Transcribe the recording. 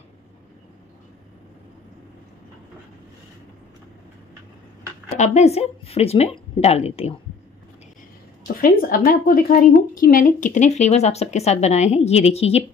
अब मैं इसे फ्रिज में डाल देती हूँ। तो फ्रेंड्स, अब मैं आपको दिखा रही हूँ कि मैंने कितने फ्लेवर्स आप सबके साथ बनाए हैं। ये देखिए, ये